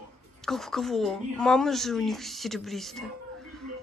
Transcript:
Как у кого? Мама же у них серебристая.